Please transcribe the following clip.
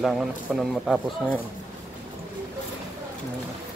Kailangan ko pa nun matapos ngayon.